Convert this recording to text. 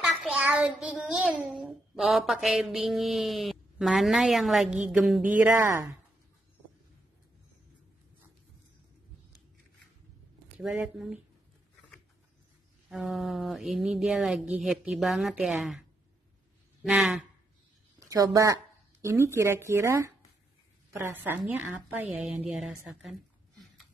Pakai air dingin. Oh, pakai air dingin. Mana yang lagi gembira? Coba lihat Mami. Oh, ini dia lagi happy banget ya. Nah, coba ini kira-kira perasaannya apa ya yang dia rasakan?